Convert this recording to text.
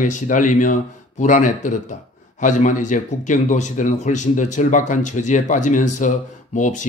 시달리며 불안에 떨었다. 하지만 이제 국경 도시들은 훨씬 더 절박한 처지에 빠지면서 몹시